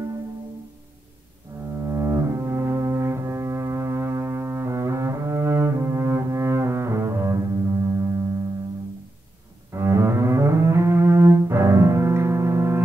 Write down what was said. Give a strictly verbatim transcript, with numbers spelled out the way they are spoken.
(no speech)